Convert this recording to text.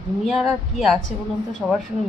দুনিয়ার আর কি আছে বলুন তো, সবার সঙ্গে।